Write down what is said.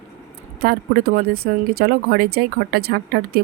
তারপরে তোমাদের সঙ্গে চলো ঘরে যাই, ঘরটা ঝাঁট টাট দেবো।